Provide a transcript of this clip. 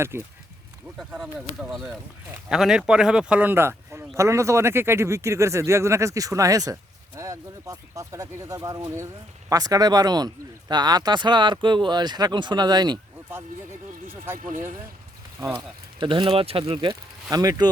আর কি। গোটা খারাপ না, গোটা ভালোই আছে। এখন এরপরে হবে ফলনটা। ফলনটা তো অনেকে কেটে বিক্রি করেছে, দু একজনের কাছে কি শোনা হয়েছে? হ্যাঁ, একজনের 5 কাটা কেটে তার 12 মন হয়েছে। 5 কাটায় 12 মন। তাছাড়া আর কেউ সেরকম শোনা যায়নি। ওই 5 বিঘা কেটে ওর 260 মন হয়েছে। ও, তো ধন্যবাদ সাদুলকে। আমি একটু।